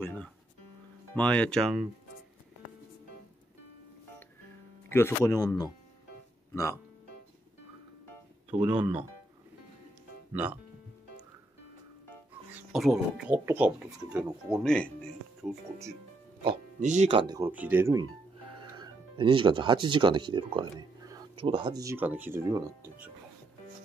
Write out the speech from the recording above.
やな。マーヤちゃん。今日はそこにおんの。なあ。そこにおんの。なあ。あ、そうそう。ホットカブトつけてるの、ここねえへんね。今日こっち。あ、2時間でこれ切れるんや。2時間じゃ8時間で切れるからね。ちょうど8時間で切れるようになってるんですよ。